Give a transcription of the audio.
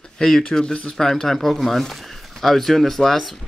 Hey YouTube, this is Primetime Pokemon. I was doing this last